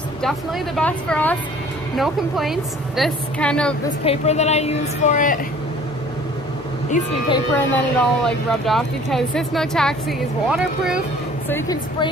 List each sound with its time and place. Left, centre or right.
0.7 s speech: centre
4.0 s a woman's voice: centre
7.5 s a woman's voice: centre